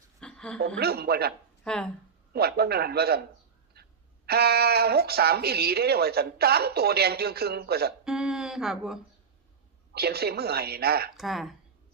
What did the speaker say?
ผมลืมว่าซั่น ค่ะ งวดว่านั่นว่าซั่น 563 อีหลีเด้ว่าซั่น ตามตัวแดงจึ่งครึ่งว่าซั่น ค่ะปู่ เขียนใส่มือให้นะ ค่ะ